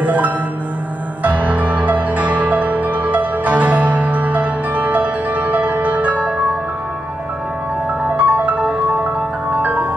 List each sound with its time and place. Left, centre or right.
0.0 s music: right
8.2 s music: right